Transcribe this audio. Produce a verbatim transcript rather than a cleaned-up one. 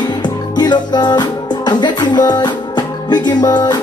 Kilo come, I'm getting money, big money.